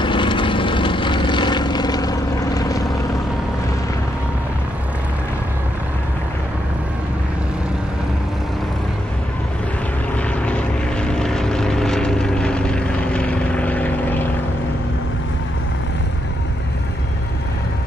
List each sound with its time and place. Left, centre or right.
0.0 s vehicle: centre
10.4 s vehicle: centre